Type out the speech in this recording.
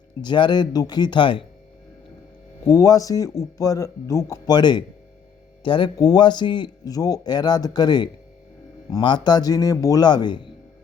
જ્યારે દુઃખી થાય, કુવાસી ઉપર દુઃખ પડે ત્યારે કુવાસી જો એરાદ કરે, માતાજીને બોલાવે.